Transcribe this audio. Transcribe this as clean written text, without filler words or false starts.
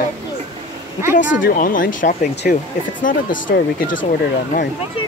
We could also do online shopping too. If it's not at the store, we could just order it online.